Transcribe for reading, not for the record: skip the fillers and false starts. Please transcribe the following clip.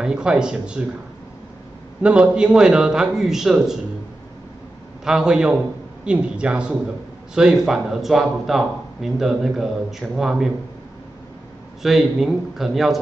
一块显示卡。那么因为呢，它预设值它会用硬体加速的，所以反而抓不到您的那个全画面，所以您可能要从。